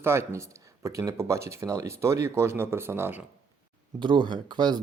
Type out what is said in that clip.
Здатність, поки не побачать фінал історії кожного персонажа. Друге. Квест.